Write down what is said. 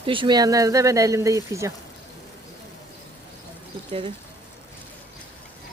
Düşmeyenleri de ben elimde yıkayacağım. İpleri.